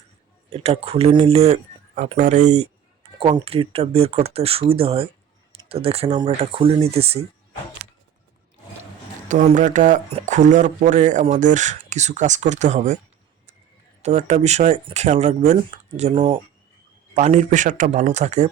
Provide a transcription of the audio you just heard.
এটা খুলে নিলে আপনার এই কংক্রিটটা বের করতে সুবিধা হয়। তো দেখেন আমরা এটা খুলে নিতেছি। তো আমরা এটা খোলার পরে আমাদের কিছু কাজ করতে হবে। তো একটা বিষয় খেয়াল রাখবেন যেন পানির প্রেশারটা ভালো থাকে।